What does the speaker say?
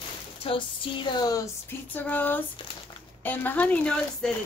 Tostitos pizza rolls. And my honey noticed that it